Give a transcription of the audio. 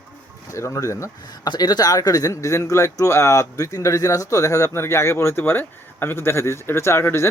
এটা অন্য ডিজাইন না? আচ্ছা, এটা হচ্ছে আরেকটা ডিজাইন। ডিজাইনগুলো একটু দুই তিনটা ডিজাইন আছে, তো দেখা যায় আপনার কি আগে পরে হতে পারে। আমি একটু দেখা দিচ্ছি। এটা হচ্ছে আরেকটা ডিজাইন।